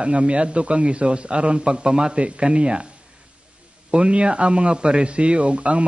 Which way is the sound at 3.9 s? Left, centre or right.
Right.